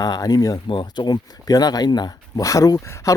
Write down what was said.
아니면 뭐 조금 변화가 있나, 뭐 하루.